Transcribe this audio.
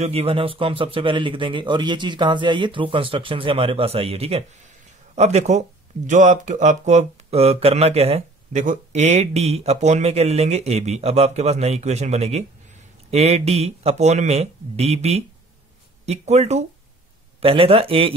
जो गिवन है उसको हम सबसे पहले लिख देंगे, और ये चीज कहां से आई है, थ्रू कंस्ट्रक्शन से हमारे पास आई है, ठीक है। अब देखो जो आपको अब करना क्या है, देखो AD upon में क्या ले लेंगे AB। अब आपके पास नई इक्वेशन बनेगी AD upon में DB equal to, पहले था AE।